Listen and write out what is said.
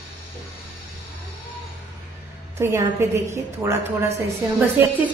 तो यहाँ पे देखिए थोड़ा थोड़ा सा इसे हम बस एक चीज।